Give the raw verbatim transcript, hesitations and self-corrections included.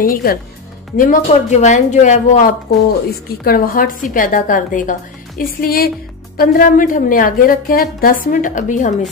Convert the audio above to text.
नहीं कर, नमक और जवैन जो है वो आपको इसकी कड़वाहट सी पैदा कर देगा, इसलिए पंद्रह मिनट हमने आगे रखा है, दस मिनट अभी हम।